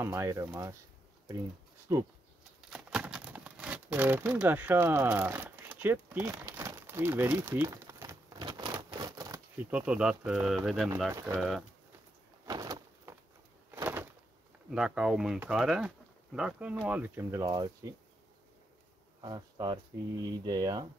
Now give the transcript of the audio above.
Mai rămas prin stup. Fiind așa sceptic, îi verific și totodată vedem dacă au mâncare, dacă nu, aducem de la alții. Asta ar fi ideea.